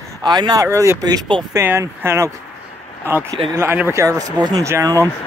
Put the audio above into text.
I'm not really a baseball fan. I never care for sports in general.